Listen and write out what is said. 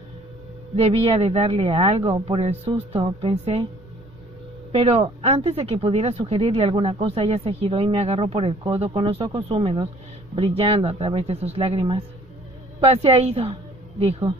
Debía de darle algo por el susto, pensé. Pero antes de que pudiera sugerirle alguna cosa, ella se giró y me agarró por el codo con los ojos húmedos brillando a través de sus lágrimas. «Pa se ha ido», dijo.